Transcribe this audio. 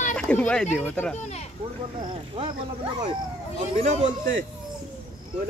भाई दे उतरा। कौन बोल रहा है? ओए बोलो बोलो भाई, हम बिना बोलते।